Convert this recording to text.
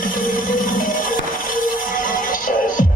(no speech)